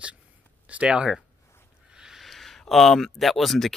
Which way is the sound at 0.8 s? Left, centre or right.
Right.